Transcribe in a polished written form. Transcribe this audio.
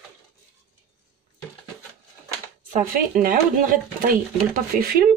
صافي نعاود نغطي بال papier film.